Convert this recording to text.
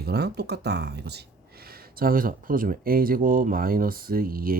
이거랑 똑같다 이거지. 자, 그래서 풀어주면 a제곱 마이너스 2a.